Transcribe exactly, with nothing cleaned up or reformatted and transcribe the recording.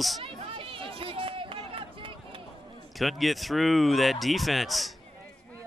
Couldn't get through that defense.